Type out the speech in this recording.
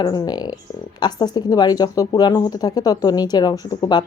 কারণ আস্তে আস্তে কিন্তু বাড়ি যত পুরানো হতে থাকে তত নিচের অংশটুকু বাদ।